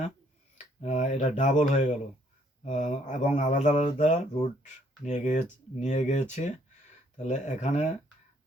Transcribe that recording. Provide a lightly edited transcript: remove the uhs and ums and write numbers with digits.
এটা ডাবল হয়ে গেল এবং আলাদা আলাদা রুট নিয়ে গিয়েছি। তাহলে এখানে।